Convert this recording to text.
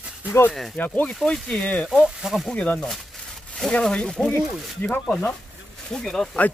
이거 야, 고기 또 있지. 어? 잠깐, 고기 어디 갔노? 고기 하나 더, 고기 니 갖고 왔나? 고기 어디 갔어? 아니.